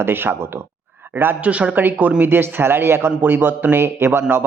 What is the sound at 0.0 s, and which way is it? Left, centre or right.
Speech, right.